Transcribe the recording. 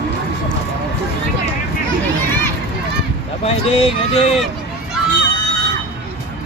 Siapa heading, heading.